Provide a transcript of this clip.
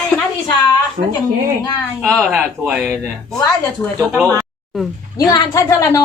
นะดิชา มันจังง่าย เออ หาถ้วยเนี่ย บ่ว่าจะถ้วย จกโลก เยื่อหันใช้เท่าละน้